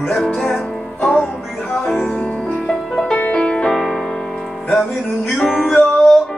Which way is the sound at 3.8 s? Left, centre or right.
Centre.